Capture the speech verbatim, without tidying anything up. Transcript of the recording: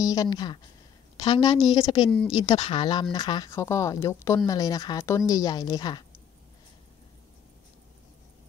นี้กันค่ะ ทางด้านนี้ก็จะเป็นอินทผลัมนะคะ เขาก็ยกต้นมาเลยนะคะ ต้นใหญ่ๆเลยค่ะ